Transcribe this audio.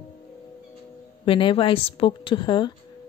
Whenever I spoke to her,